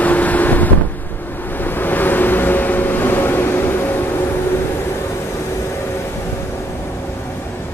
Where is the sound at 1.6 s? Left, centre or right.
Left.